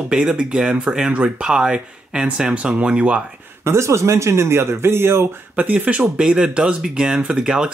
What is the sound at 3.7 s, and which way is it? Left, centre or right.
Speech, right.